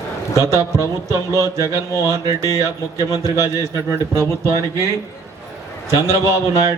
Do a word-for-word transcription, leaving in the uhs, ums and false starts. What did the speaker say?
గత ప్రభుత్వంలో జగన్మోహన్ రెడ్డి ముఖ్యమంత్రిగా చేసినటువంటి ప్రభుత్వానికి చంద్రబాబు నాయుడు.